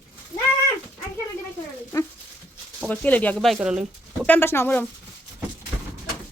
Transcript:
না না, আগে খেলে দিবে করে। ওকে কেলে দিয়ে আগে বাই করে লই। ও প্যাম্পাস না মরম।